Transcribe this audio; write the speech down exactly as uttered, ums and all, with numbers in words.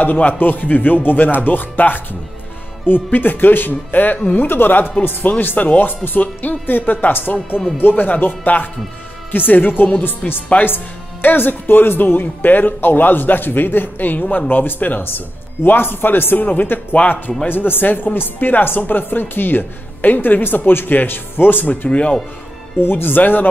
No ator que viveu o Governador Tarkin. O Peter Cushing é muito adorado pelos fãs de Star Wars por sua interpretação como Governador Tarkin, que serviu como um dos principais executores do Império ao lado de Darth Vader em Uma Nova Esperança. O astro faleceu em noventa e quatro, mas ainda serve como inspiração para a franquia. Em entrevista ao podcast Source Material, o designer da